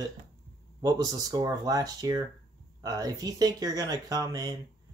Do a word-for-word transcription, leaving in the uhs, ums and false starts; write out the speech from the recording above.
What was the score of last year? Uh, if you think you're gonna come in